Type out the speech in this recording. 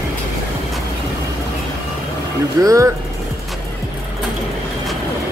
You good?